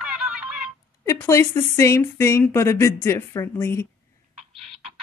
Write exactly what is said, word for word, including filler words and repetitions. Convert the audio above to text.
It plays the same thing, but a bit differently.